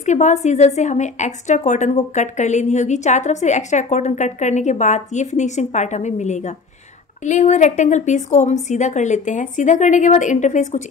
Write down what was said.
इसके बाद सीजर से हमें एक्स्ट्रा कॉटन को कट कर लेनी होगी। चारों तरफ से extra cotton cut करने के बाद ये फिनिशिंग पार्ट हमें मिलेगा। मिले हुए रेक्टेंगल पीस को हम सीधा कर लेते हैं। सीधा करने के बाद इंटरफेस कुछ